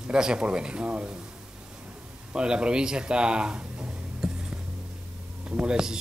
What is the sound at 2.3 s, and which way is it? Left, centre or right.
Speech, centre.